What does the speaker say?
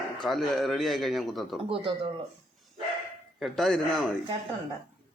കാല് റെഡിയായി കഴിഞ്ഞാൽ കുത്തത്തുള്ളൂ. കുത്തത്തുള്ളൂ. കെട്ടാതിരുന്നാ മതി. കെട്ടണ്ട.